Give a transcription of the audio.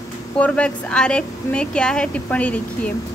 पोरवैक्स आरेख में क्या है, टिप्पणी लिखिए।